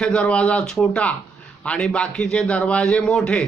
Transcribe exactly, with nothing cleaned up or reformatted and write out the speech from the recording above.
दरवाजा छोटा आणि बाकीचे दरवाजे मोठे.